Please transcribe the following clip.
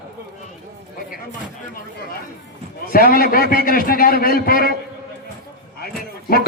శ్యామల గోపీకృష్ణ గారు వేల్పూరు.